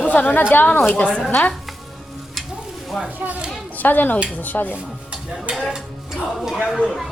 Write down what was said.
গুছানো না, দেওয়ানো হইতেছে না, সাজানো হইতেছে, সাজানো।